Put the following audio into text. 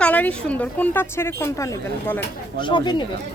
কালারই সুন্দর, কোনটা ছেড়ে কোনটা নেবেন বলেন? সবই নেবেন।